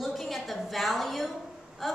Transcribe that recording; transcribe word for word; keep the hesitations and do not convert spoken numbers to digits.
Looking at the value of